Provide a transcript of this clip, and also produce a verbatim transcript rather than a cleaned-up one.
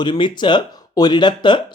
ഒരുമിച്ച് ഒരിടത്ത്.